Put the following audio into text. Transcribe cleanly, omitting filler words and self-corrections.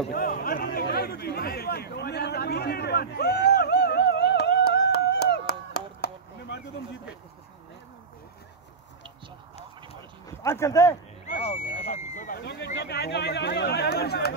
आज चलते।